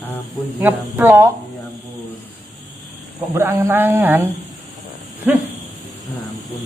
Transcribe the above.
Ampun, Ji, Ngeplok. Ampun, Ji, ampun. Kok berangan-angan? Ampun.